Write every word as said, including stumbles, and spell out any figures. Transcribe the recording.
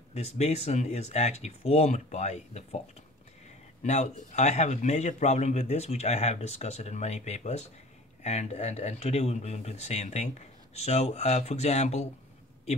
This basin is actually formed by the fault. Now, I have a major problem with this, which I have discussed in many papers, and, and, and today we're going to do the same thing. So, uh, for example, if